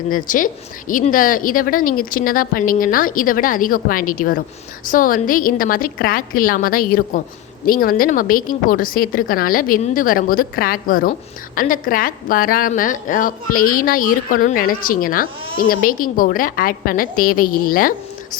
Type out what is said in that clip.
இருந்துச்சு. இதை விட நீங்கள் சின்னதாக பண்ணிங்கன்னா இதை விட அதிக குவான்டிட்டி வரும். ஸோ வந்து இந்த மாதிரி கிராக் இல்லாமல் தான் இருக்கும். நீங்கள் வந்து நம்ம பேக்கிங் பவுடர் சேர்த்துருக்கனால வெந்து வரும்போது கிராக் வரும். அந்த கிராக் வராமல் ப்ளெயினாக இருக்கணும்னு நினச்சிங்கன்னா நீங்கள் பேக்கிங் பவுடரை ஆட் பண்ண தேவையில்லை. ஸோ.